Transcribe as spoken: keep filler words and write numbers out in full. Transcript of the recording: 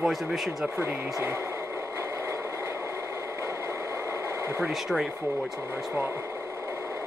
Otherwise, the missions are pretty easy. They're pretty straightforward for the most part.